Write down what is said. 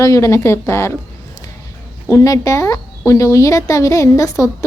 உடனே கேட்பார், உன்னிட்ட உன் உயிரை தவிர எந்த சொத்தும்.